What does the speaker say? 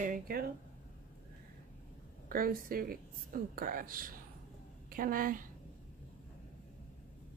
There we go. Groceries. Oh gosh. Can I?